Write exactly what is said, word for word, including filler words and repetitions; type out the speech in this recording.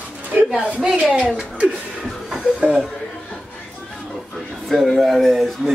He got a big ass. Uh, Federal ass nigga.